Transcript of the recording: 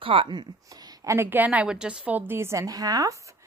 cotton. And again, I would just fold these in half.